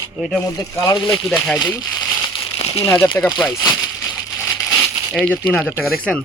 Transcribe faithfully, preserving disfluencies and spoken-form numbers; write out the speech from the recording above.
তো এটার মধ্যে কালারগুলো একটু দেখাই দিই। তিন হাজার টাকা প্রাইস। এই যে তিন হাজার টাকা, দেখছেন?